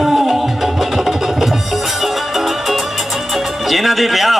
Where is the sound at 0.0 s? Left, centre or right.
Centre.